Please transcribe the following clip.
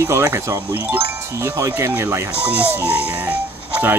呢個呢，其實我每次開 game 嘅例行公事嚟嘅，就係。